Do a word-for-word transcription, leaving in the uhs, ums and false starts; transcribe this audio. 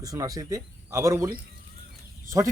কৃষ্ণ নার্সারিতে। আবারও বলি, সঠিক।